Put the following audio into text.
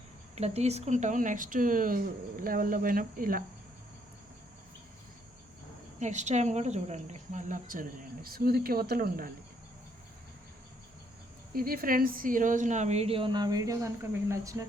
ఇట్లా తీసుకుంటాం. నెక్స్ట్ లెవెల్లో పోయినప్పుడు ఇలా నెక్స్ట్ టైం కూడా చూడండి, మళ్ళీ అబ్జర్వ్ చేయండి. సూదికి అవతలు ఉండాలి. ఇది ఫ్రెండ్స్ ఈరోజు నా వీడియో. నా వీడియో కనుక మీకు నచ్చినట్టు.